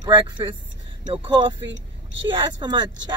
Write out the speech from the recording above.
Breakfast, no coffee. She asked for my